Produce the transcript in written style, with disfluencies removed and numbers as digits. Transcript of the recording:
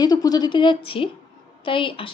যেহেতু পুজো দিতে যাচ্ছি, তাই।